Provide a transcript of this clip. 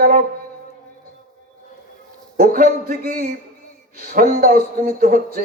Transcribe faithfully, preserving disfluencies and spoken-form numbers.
গেল। ওখান থেকেই সন্ধ্যা অস্তমিত হচ্ছে।